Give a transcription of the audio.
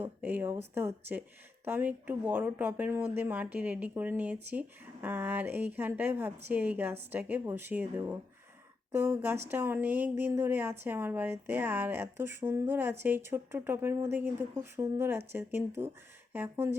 এই অবস্থা হচ্ছে। তো আমি একটু বড় টবের মধ্যে মাটি রেডি করে নিয়েছি, আর এইখানটায় ভাবছি এই গাছটাকে বসিয়ে দেবো। তো গাছটা অনেক দিন ধরে আছে আমার বাড়িতে, আর এত সুন্দর আছে এই ছোট্ট টবের মধ্যে, কিন্তু খুব সুন্দর আছে। কিন্তু এখন।